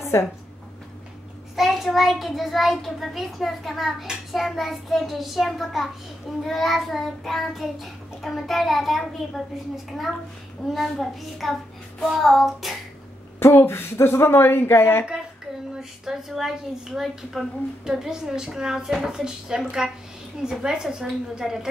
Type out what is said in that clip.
Ставьте лайки, дизлайки, подписывайтесь на наш канал. Всем до встречи, всем пока. И не забывайте комментарии, а также подписывайтесь на наш канал. И много подписчиков. Поп, это что-то новенькое. Ну, ставьте лайки, дизлайки, подписывайтесь на наш канал. Всем до встречи, всем пока. И не забывайте с вами.